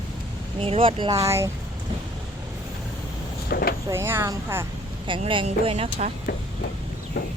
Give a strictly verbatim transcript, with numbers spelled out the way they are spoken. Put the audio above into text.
มีลวดลาย สวยงามค่ะ แข็งแรงด้วยนะคะ